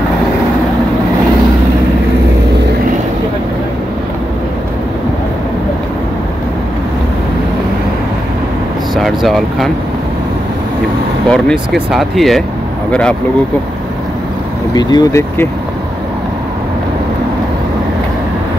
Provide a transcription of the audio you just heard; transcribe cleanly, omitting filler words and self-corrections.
Sharjah अल खान ये Cornish के साथ ही है। अगर आप लोगों को वीडियो देख के।